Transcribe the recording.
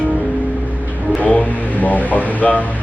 돈, 뭐 건강.